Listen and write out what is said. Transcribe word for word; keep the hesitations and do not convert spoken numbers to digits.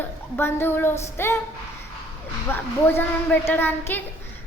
బంధువులు వస్తే భోజనం పెట్టడానికి.